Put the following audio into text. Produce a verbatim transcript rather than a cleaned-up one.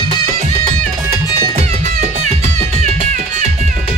(no speech)